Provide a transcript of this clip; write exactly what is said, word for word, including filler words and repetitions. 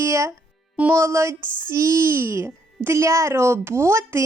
Молодці! Для роботи.